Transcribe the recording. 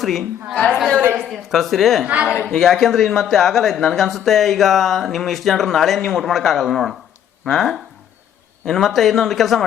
ಕಳಿಸ್ತೀರಿ ಈಗ? ಯಾಕೆಂದ್ರೆ ಇನ್ನು ಮತ್ತೆ ಆಗಲ್ಲ ಇದು ನನಗನ್ಸುತ್ತೆ. ಈಗ ನಿಮ್ಮ ಇಷ್ಟು ಜನರು ನಾಳೆ ನೀವು ಊಟ ಮಾಡೋಕ್ಕಾಗಲ್ಲ ನೋಡೋಣ. ಹಾಂ, ಇನ್ನು ಮತ್ತೆ ಇನ್ನೊಂದು ಕೆಲಸ ಮಾಡಿ.